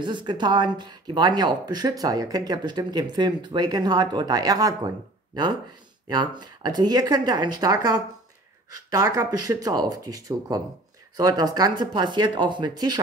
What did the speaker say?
Böses getan. Die waren ja auch Beschützer. Ihr kennt ja bestimmt den Film Dragonheart oder Eragon. Ne? Ja, also hier könnte ein starker, starker Beschützer auf dich zukommen. So, das Ganze passiert auch mit Sicherheit.